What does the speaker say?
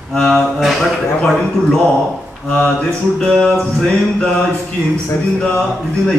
But according to law, they should frame the schemes within a